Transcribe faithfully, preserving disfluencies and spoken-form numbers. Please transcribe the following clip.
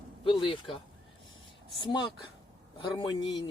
Велика. Смак гармонійний.